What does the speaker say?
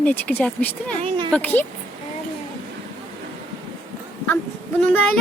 Ne çıkacakmış, değil mi? Aynen. Bakayım. Bunun böyle.